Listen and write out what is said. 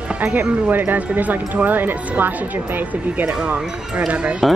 I can't remember what it does, but there's like a toilet and it splashes your face if you get it wrong.